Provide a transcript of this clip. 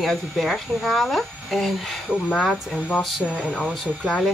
Uit de berging halen. En op maat en wassen en alles zo klaarleggen.